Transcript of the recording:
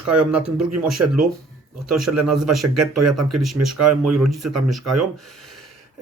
Na tym drugim osiedlu. To osiedle nazywa się Getto, ja tam kiedyś mieszkałem, moi rodzice tam mieszkają.